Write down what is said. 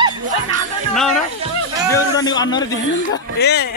न बेहोरा अनुहार देखेन नि त। ए।